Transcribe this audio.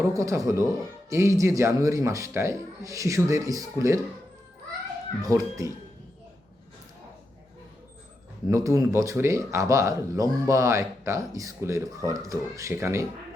বড় কথা হলো, এই যে জানুয়ারি মাসটায় শিশুদের স্কুলের ভর্তি, নতুন বছরে আবার লম্বা একটা স্কুলের ফর্দ, সেখানে।